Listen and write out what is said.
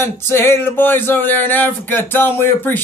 Say hey to the boys over there in Africa. Tell them we appreciate.